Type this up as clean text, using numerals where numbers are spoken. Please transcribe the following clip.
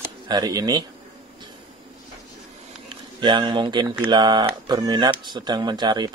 Hari ini. Yang mungkin bila berminat sedang mencari.